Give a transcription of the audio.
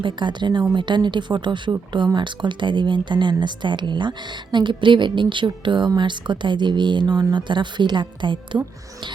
ಬೇಕಾದರೆ ನಾವು maternity photoshoot ಮಾಡಿಸ್ಕೊಳ್ತಾ ಇದ್ದೀವಿ ಅಂತಲೇ ಅನ್ನಿಸ್ತಾ ಇರಲಿಲ್ಲ. ನನಗೆ pre wedding shoot ಮಾಡಿಸ್ಕೊತಾ ಇದ್ದೀವಿ ಏನೋ ಅನ್ನೋ ಥರ ಫೀಲ್ ಆಗ್ತಾಯಿತ್ತು.